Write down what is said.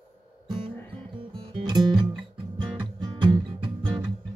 (no speech)